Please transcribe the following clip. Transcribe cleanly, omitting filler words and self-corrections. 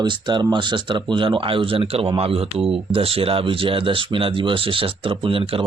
વિસ્તારમાં શસ્ત્ર પૂજાનું આયોજન કરવામાં આવ્યું હતું. દશેરા વિજયાદશમીના દિવસે શસ્ત્ર પૂજન કરવા.